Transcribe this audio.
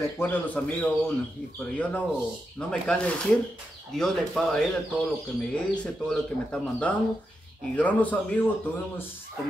Recuerden los amigos uno, pero yo no me canso de decir, Dios le paga a él todo lo que me dice, todo lo que me está mandando. Y grandes amigos tuvimos, como